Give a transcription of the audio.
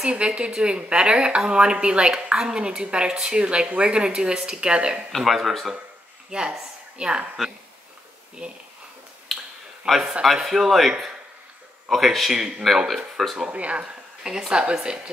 See Victor doing better, I want to be like, I'm going to do better too. Like, we're going to do this together. And vice versa. Yes. Yeah. Yeah. I feel like, okay, she nailed it, first of all. Yeah. I guess that was it.